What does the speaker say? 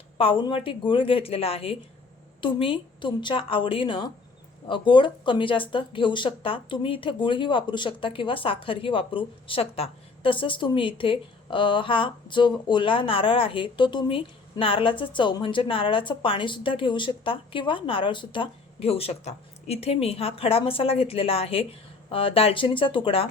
पाऊण वाटी गूळ घेतलेला आहे. तुम्ही तुमच्या आवडीनं गोड कमी जास्त घेऊ शकता. तुम्ही इथे गूळही वापरू शकता किंवा साखरही वापरू शकता. तसंच तुम्ही इथे हा जो ओला नारळ आहे तो तुम्ही नारळाचं चव म्हणजे नारळाचं पाणीसुद्धा घेऊ शकता किंवा नारळसुद्धा घेऊ शकता. इथे मी हा खडा मसाला घेतलेला आहे, दालचिनीचा तुकडा.